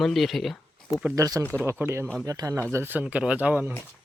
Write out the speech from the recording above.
મંદિર છે, ઉપર દર્શન કરવા ખોડિયારમાં બેઠાના દર્શન કરવા જવાનું છે.